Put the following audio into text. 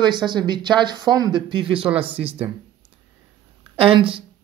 Such be charged from the PV solar system. And